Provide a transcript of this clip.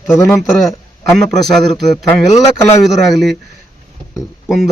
ತದನಂತರ ಅನ್ನ ಪ್ರಸಾದ ಇರ್ತದೆ. ತಾವೆಲ್ಲ ಕಲಾವಿದರಾಗಲಿ ಒಂದು.